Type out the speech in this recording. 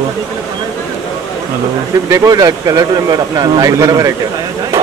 Hello. सिर्फ देखो colour to अपना लाइट बराबर है क्या?